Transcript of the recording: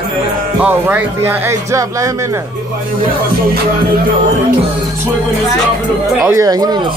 Oh, right behind. Hey, Jeff, let him in there. Oh, yeah, he need a